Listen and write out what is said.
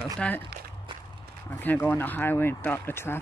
About that? I can't go on the highway and stop the traffic.